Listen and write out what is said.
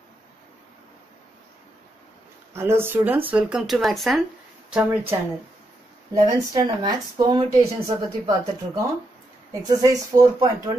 Hello students, welcome to Maths and Tamil channel. 11th standard Maths permutations பற்றி பார்த்துட்டு இருக்கோம். Exercise 4.1.